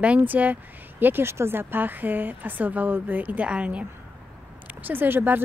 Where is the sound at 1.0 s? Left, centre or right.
Right.